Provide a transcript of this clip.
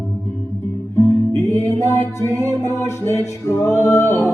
І на тім рушничку.